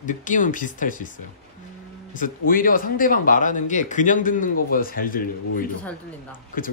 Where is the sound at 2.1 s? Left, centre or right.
Left.